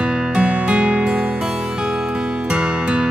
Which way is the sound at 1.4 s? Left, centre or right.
Centre.